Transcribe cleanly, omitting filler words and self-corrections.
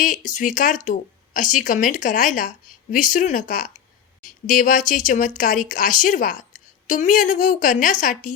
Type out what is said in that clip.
स्वीकारतो अशी कमेंट करायला विसरू नका. देवाचे चमत्कारिक आशीर्वाद तुम्ही अनुभव करण्यासाठी.